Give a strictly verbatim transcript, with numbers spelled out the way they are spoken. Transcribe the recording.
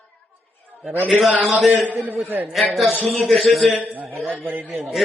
এবার আমাদের একটা সুযোগ এসেছে।